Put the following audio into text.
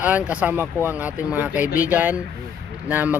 Kasama ko ang ating mga kaibigan na.